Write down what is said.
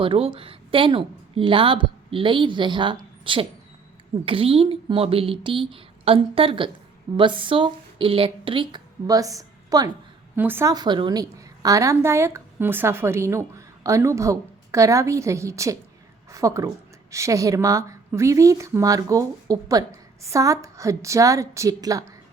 તેનો લાભ લઈ રહ્યા છે. ગ્રીન મોબિલિટી અંતર્ગત 200 ઇલેક્ટ્રિક બસ પણ મુસાફરોને આરામદાયક મુસાફરીનો અનુભવ કરાવી રહી છે. ફકરો. શહેરમાં વિવિધ માર્ગો ઉપર 7,000 જેટલા.